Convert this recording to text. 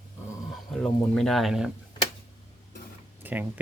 พัดลมหมุนไม่ได้นะครับ แข็ง